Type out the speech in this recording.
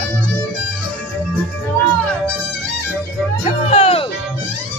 Two.